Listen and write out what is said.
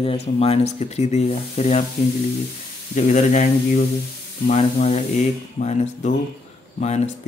इसमें माइनस के 3 देगा। फिर आप खींच लीजिए, जब इधर जाएंगे 0 से तो माइनस में आ जाएगा 1 -2 -3।